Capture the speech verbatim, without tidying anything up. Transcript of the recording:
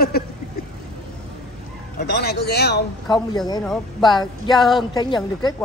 Rồi tối nay có ghé không? Không bao giờ ghé nữa. Và Gia Hân sẽ nhận được kết quả.